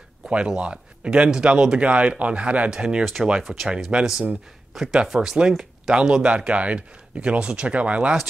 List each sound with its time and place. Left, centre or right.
0.3 s speech: right